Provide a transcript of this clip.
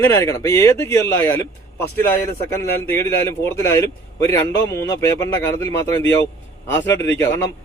അങ്ങനെ ആയിരിക്കണം. ഇപ്പൊ ഏത് ഗിയറിലായാലും ഫസ്റ്റിലായാലും സെക്കൻഡിലായാലും തേർഡിലായാലും ഫോർത്തിലായാലും ഒരു രണ്ടോ മൂന്നോ പേപ്പറിന്റെ കനത്തിൽ മാത്രം എന്ത് ചെയ്യാവും, ആക്സിലേറ്റർ ഇരിക്കുക. കാരണം